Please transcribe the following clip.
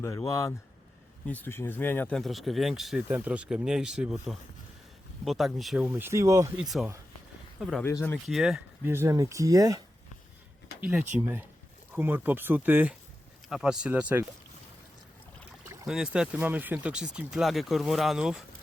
Number one. Nic tu się nie zmienia, ten troszkę większy, ten troszkę mniejszy, bo tak mi się umyśliło. I co? Dobra, bierzemy kije i lecimy. Humor popsuty, a patrzcie dlaczego. No niestety mamy w Świętokrzyskim plagę kormoranów.